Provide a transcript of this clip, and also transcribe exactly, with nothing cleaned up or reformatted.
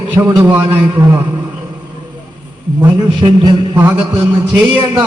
രക്ഷപ്പെടുവാനായിട്ടുള്ള മനുഷ്യന്റെ ഭാഗത്ത് നിന്ന് ചെയ്യേണ്ട.